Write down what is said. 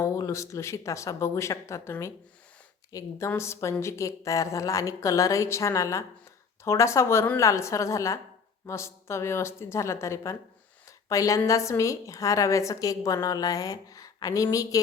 मऊ लुसलुशीत असा बघू शकता तुम्ही, एकदम स्पंजी केक तयार झाला आणि कलरही छान आला. थोडासा वरून लालसर झाला, मस्त व्यवस्थित झाला. तरी पण पहिल्यांदाच मी हा रव्याचा केक बनवला आहे आणि मी केक.